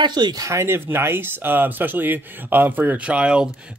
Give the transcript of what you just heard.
Actually kind of nice, especially for your child.